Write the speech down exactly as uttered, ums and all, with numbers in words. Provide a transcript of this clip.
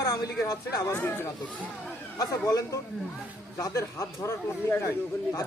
আওয়ামী লীগের হাত ছেড়ে আবার বিএনপির হাত ধরছে। আচ্ছা বলেন তো, যাদের হাত ধরার কোনো ঠিক নাই।